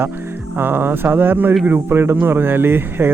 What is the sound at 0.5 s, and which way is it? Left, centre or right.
Speech, right.